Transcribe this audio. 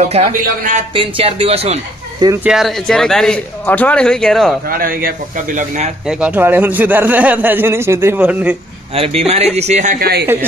बिलग ना 3-4 दिवस होन। 3-4 अठवाड़े होई गया रो। अठवाड़े होई गया पक्का बिलग ना। एक अठवाड़े हुन सुधारना था जिनी सुधरी पडनी। अरे बीमारी जिसे हा काय।